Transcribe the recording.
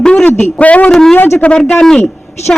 అభివృద్ధి. కోవూరు నియోజకవర్గాన్ని.